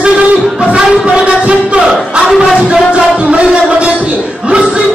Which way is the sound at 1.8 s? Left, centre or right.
Centre.